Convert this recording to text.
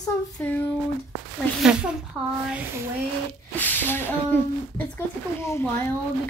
Some food, like make some pie to wait. But it's gonna take a little while.